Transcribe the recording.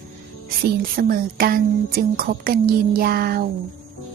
ศีลเสมอกันจึงคบกันยืนยาว